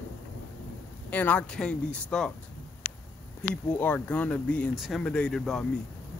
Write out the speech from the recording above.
And I can't be stopped. People are gonna be intimidated by me.